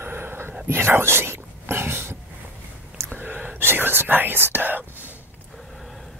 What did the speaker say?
You know, she was nice to.